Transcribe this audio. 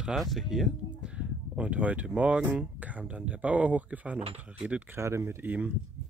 Straße hier. Und heute Morgen kam dann der Bauer hochgefahren und redet gerade mit ihm.